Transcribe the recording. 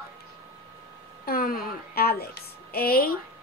Alex. A.